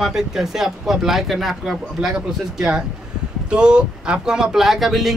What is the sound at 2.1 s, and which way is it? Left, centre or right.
Speech, centre.